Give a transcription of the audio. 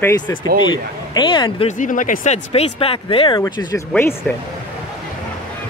Space this could be. Yeah. And there's even, like I said, space back there, which is just wasted.